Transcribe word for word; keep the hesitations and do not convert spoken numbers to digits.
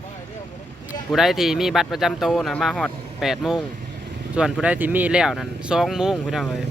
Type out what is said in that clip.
ผู้ใดที่มีบัตรประจำโตวนะมาฮอดแปดโมง ส่วนผู้ใดที่มีแล้วนั่นสองโมงพี่น้องเอ้ย.